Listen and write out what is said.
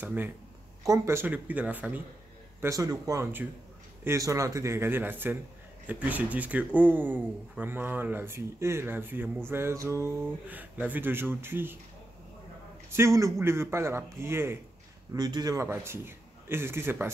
Sa main. Comme personne ne prie dans la famille, personne ne croit en Dieu, et ils sont là en train de regarder la scène, et puis ils se disent que, oh, vraiment, la vie est mauvaise, oh, la vie d'aujourd'hui. Si vous ne vous levez pas dans la prière, le deuxième va partir. Et c'est ce qui s'est passé.